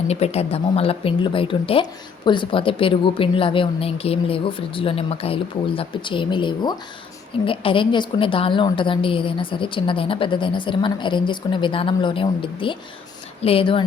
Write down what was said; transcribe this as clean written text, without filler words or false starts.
అన్నీ పెట్టేద్దాము. మళ్ళీ పిండ్లు బయట ఉంటే పులిసిపోతే పెరుగు పిండ్లు అవే ఉన్నాయి, ఇంకేం లేవు. ఫ్రిడ్జ్లో నిమ్మకాయలు పువ్వులు తప్పించి ఏమీ లేవు. ఇంకా అరేంజ్ చేసుకునే దానిలో ఉంటుందండి ఏదైనా సరే, చిన్నదైనా పెద్దదైనా సరే మనం అరేంజ్ చేసుకునే విధానంలోనే ఉండిద్ది. లేదు.